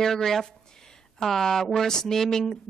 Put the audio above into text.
Paragraph where it's naming